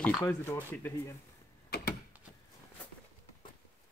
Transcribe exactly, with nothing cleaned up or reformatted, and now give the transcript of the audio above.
Keep Close the door to keep the heat in.